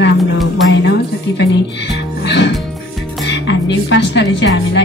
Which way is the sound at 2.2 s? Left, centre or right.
Left.